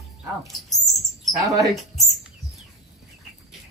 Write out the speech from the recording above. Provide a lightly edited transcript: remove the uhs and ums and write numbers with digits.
เอ้า ครับไป